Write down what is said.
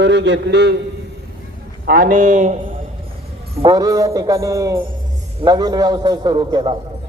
घेतली आणि बोरी या ठिकाणी नवीन व्यवसाय सुरू केला.